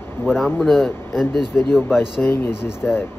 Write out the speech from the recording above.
What I'm gonna end this video by saying is that